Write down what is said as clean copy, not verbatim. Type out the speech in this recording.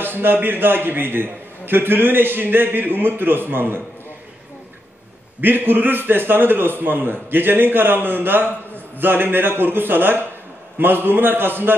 Karşısında bir dağ gibiydi. Kötülüğün eşiğinde bir umuttur Osmanlı. Bir kuruluş destanıdır Osmanlı. Gecenin karanlığında zalimlere korku salar, mazlumun arkasında.